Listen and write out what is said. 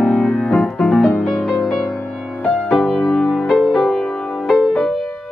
(no speech)